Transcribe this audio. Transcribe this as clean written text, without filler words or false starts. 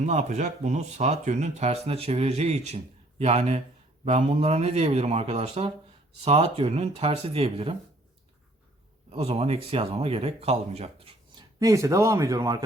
Ne yapacak? Bunu saat yönünün tersine çevireceği için. Yani ben bunlara ne diyebilirim arkadaşlar? Saat yönünün tersi diyebilirim. O zaman eksi yazmama gerek kalmayacaktır. Neyse, devam ediyorum arkadaşlar.